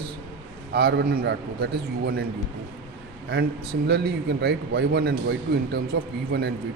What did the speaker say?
R1 and R2, that is U1 and U2. And similarly you can write Y1 and Y2 in terms of V1 and V2.